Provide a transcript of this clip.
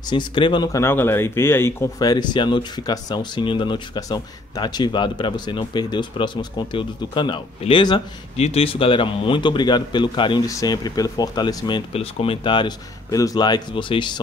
Se inscreva no canal, galera, e vê aí, confere se a notificação, o sininho da notificação tá ativado para você não perder os próximos conteúdos do canal, beleza? Dito isso, galera, muito obrigado pelo carinho de sempre, pelo fortalecimento, pelos comentários, pelos likes. Vocês são